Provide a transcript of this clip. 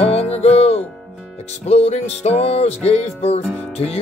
Long ago, exploding stars gave birth to you.